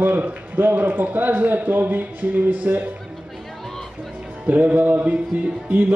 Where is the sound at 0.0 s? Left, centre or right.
Right.